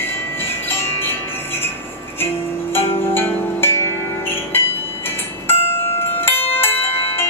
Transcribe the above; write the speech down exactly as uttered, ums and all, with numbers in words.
(no speech)